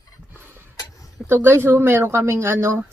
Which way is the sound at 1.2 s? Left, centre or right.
Right.